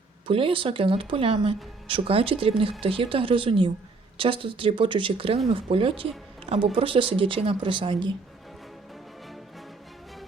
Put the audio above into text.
Полює сокіл над полями, шукаючи дрібних птахів та гризунів, часто тріпочучи крилами в польоті або просто сидячи на присаді.